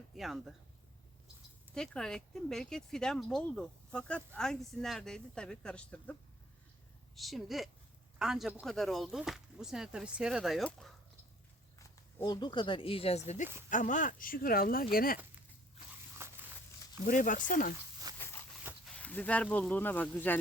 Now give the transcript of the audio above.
Yandı. Tekrar ektim. Bereket fidem boldu. Fakat hangisi neredeydi tabii karıştırdım. Şimdi anca bu kadar oldu. Bu sene tabii sera da yok. Olduğu kadar yiyeceğiz dedik. Ama şükür Allah gene buraya baksana. Biber bolluğuna bak, güzel.